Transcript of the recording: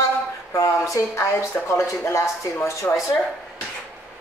From St. Ives, the Collagen Elastin Moisturizer.